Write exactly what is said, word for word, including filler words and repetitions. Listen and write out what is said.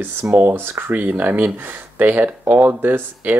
Small screen. I mean, they had all this